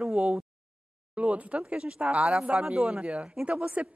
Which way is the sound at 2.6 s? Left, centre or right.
Centre.